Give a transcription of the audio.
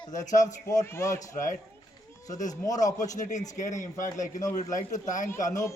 So that's how sport works, right? So there's more opportunity in skating. In fact, like, you know, we'd like to thank Anup.